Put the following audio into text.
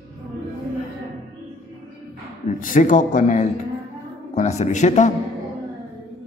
Seco con la servilleta.